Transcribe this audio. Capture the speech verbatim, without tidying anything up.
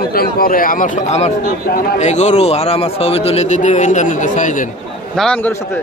পরে আমার আমার এই গরু আর আমার ছবি তুলে দিতে ইন্টারনেটে ছাই দেন। দাঁড়ান গরুর সাথে।